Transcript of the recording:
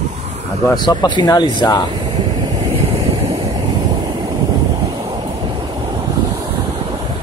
Agora só para finalizar.